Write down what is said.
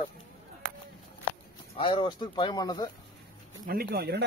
1000 வருஷத்துக்கு பயமானது. மன்னிக்கும்.